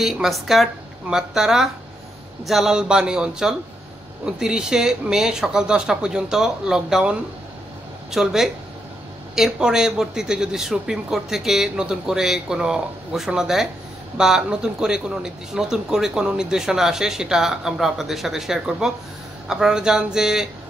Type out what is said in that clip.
Muscat, মাত্তারা, জালালবানি অঞ্চল 29শে মে সকাল 10টা পর্যন্ত লকডাউন চলবে। এরপরবর্তীতে যদি সুপ্রিম কোর্ট থেকে নতুন করে কোনো ঘোষণা দেয় বা নতুন করে কোনো নির্দেশনা আসে, সেটা আমরা আপনাদের সাথে শেয়ার করব। আপনারা জানেন যে